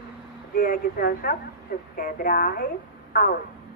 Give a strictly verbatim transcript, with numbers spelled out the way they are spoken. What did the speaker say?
Der Gesellschaft České dráhy aus.